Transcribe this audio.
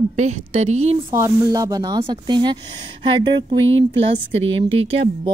बेहतरीन फार्मूला बना सकते हैं, hydroquinone plus cream, ठीक है।